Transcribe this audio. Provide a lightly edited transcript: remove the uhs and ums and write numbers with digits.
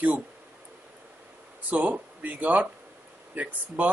Cube. So we got x bar.